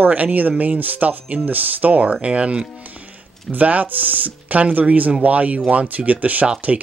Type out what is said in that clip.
Or any of the main stuff in the store, and that's kind of the reason why you want to get the shop taken.